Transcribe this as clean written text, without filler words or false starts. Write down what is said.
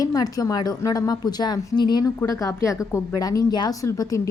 ಏನು ಮಾಡ್ತೀಯೋ ಮಾಡು. ನೋಡಮ್ಮ ಪೂಜಾ, ನೀನೇನು ಕೂಡ ಗಾಬರಿ ಆಗಕ್ಕೆ ಹೋಗಬೇಡ. ನಿಂಗೆ ಯಾವ ಸುಲಭ ತಿಂಡಿ.